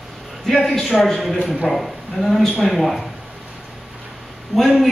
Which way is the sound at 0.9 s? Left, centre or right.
Centre.